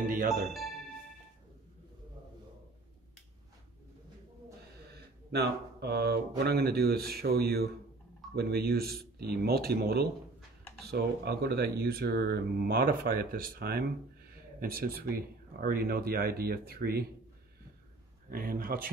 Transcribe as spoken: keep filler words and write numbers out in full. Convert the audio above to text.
The other. Now, uh, what I'm gonna do is show you when we use the multimodal. So I'll go to that user and modify it this time. And since we already know the I D of three, and I'll change.